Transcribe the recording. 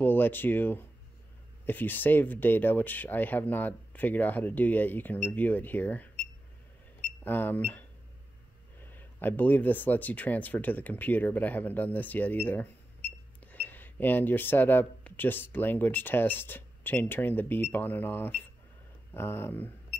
Will let you, if you save data, which I have not figured out how to do yet, you can review it here. I believe this lets you transfer to the computer, but I haven't done this yet either. And your setup, just language test, turning the beep on and off.